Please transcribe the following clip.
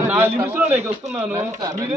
నా లిమిట్స్ లో నేను వస్తున్నాను. మీరు.